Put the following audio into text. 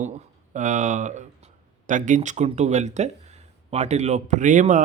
తగ్గించుకుంటూ వెళ్తే వాటిల్లో ప్రేమ.